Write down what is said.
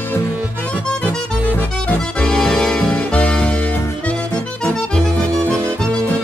(no speech)